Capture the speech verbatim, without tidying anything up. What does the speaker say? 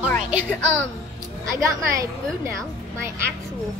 All right, um, I got my food now, my actual